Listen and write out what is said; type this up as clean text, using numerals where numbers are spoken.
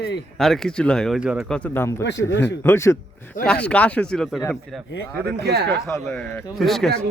আরে কিছু নয়, ওই যে ওরা কত দাম করছে। ওষুধ, কাশ কাশ হয়েছিল তখন। ফুচকা।